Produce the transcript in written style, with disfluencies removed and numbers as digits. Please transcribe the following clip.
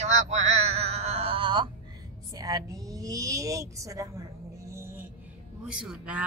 Wow. Si adik sudah mandi. Bu sudah.